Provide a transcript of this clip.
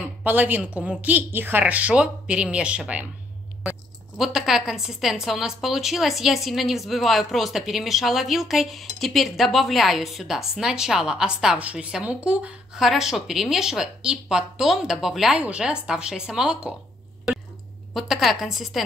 Половинку муки и хорошо перемешиваем. Вот такая консистенция у нас получилась. Я сильно не взбиваю, просто перемешала вилкой. Теперь добавляю сюда сначала оставшуюся муку, хорошо перемешиваю и потом добавляю уже оставшееся молоко. Вот такая консистенция.